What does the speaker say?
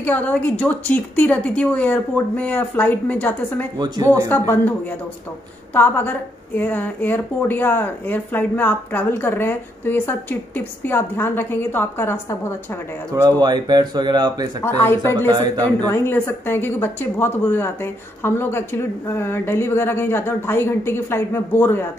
क्या होता था कि जो चीखती रहती थी वो एयरपोर्ट में या फ्लाइट में जाते समय वो उसका बंद हो गया दोस्तों। तो आप अगर एयरपोर्ट या एयर फ्लाइट में आप ट्रैवल कर रहे हैं तो ये सब टिप्स भी आप ध्यान रखेंगे तो आपका रास्ता बहुत अच्छा कटेगा। थोड़ा वो आईपैड्स वगैरह आप ले सकते हैं, और आईपैड ले सकते हैं, ड्राइंग ले सकते हैं, क्योंकि बच्चे बहुत बोर हो जाते हैं। हम लोग एक्चुअली दिल्ली वगैरह कहीं जाते हैं और 2.5 घंटे की फ्लाइट में बोर हो जाते हैं।